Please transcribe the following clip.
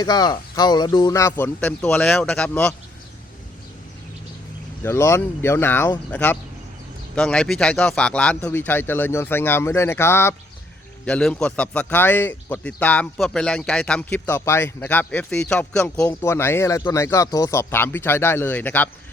ก็เข้าฤดูหน้าฝนเต็มตัวแล้วนะครับเนาะ เดี๋ยวร้อนเดี๋ยวหนาวนะครับ ก็ไงพี่ชัยก็ฝากร้านทวีชัยเจริญยนต์ไซงามไว้ด้วยนะครับ อย่าลืมกด subscribe กดติดตามเพื่อเป็นแรงใจทำคลิปต่อไปนะครับ FC ชอบเครื่องโครงตัวไหนอะไรตัวไหนก็โทรสอบถามพี่ชัยได้เลยนะครับ